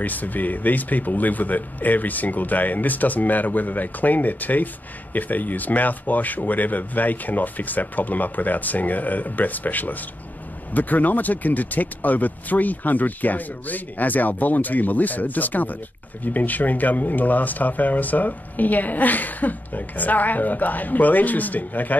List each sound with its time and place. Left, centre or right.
0.0 s speech: left